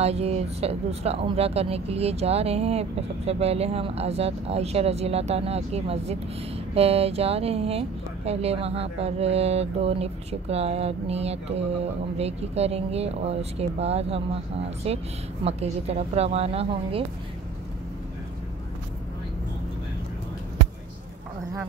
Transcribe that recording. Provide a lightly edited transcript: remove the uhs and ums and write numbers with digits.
आज दूसरा उम्रा करने के लिए जा रहे हैं। सबसे पहले हम हज़रत आयशा रज़ी अल्लाह तआला की मस्जिद जा रहे हैं। पहले वहाँ पर दो नफ़्ल शुक्राना नियत उम्रे की करेंगे और उसके बाद हम वहाँ से मक्के की तरफ रवाना होंगे। और हम।